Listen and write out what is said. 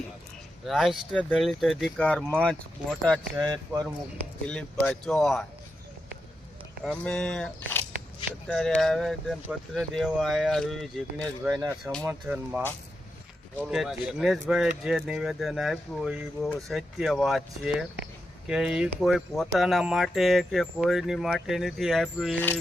રાષ્ટ્રીય દલિત અધિકાર મંચ, બોટાદ શહેર પ્રમુખ દિલીપભાઈ ચૌહાણ. અમે અત્યારે આવેદનપત્ર દેવા આવ્યા છીએ જિજ્ઞેશભાઈના સમર્થનમાં કે જિજ્ઞેશભાઈએ જે નિવેદન આપ્યું એ બહુ સત્ય વાત છે કે એ કોઈ પોતાના માટે કે કોઈની માટે નથી આપ્યું. એ.